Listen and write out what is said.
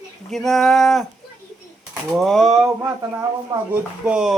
Sige na. Wow, ma, tanawa ma. Good boy.